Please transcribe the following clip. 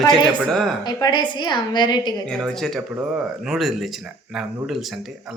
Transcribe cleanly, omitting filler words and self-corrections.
వచ్చేటప్పుడు అవి పడేసి వెరైటీగా. నేను వచ్చేటప్పుడు నూడిల్స్ తెచ్చిన. నాకు నూడిల్స్ అంటే.